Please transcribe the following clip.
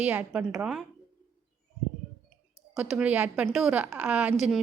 Add பண்ணுறோம். கொத்தமல்லி add பண்ணிட்டு ஒரு 5 நிமிஷம்.